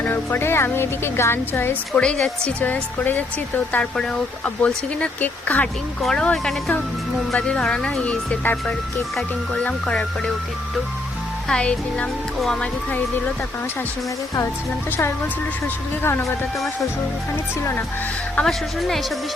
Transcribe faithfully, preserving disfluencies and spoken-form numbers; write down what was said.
পরে আমি এদিকে গান চয়েস করেই যাচ্ছি, চয়েস করে যাচ্ছি। তো তারপরে ও বলছে কি না কেক কাটিং করো, এখানে তো মোমবাতি ধরানো হয়ে গেছে। তারপর কেক কাটিং করলাম, করার পরে ওকে একটু খাইয়ে দিলাম, ও আমাকে খাইয়ে দিল। তারপর আমার শাশুড়িমাকে খাওয়াচ্ছিলাম। তো সবাই বলছিলো শ্বশুরকে খাওয়ানোর কথা, তো আমার শ্বশুর ওখানে ছিল না। আমার শ্বশুর না এসব বিষয়ে।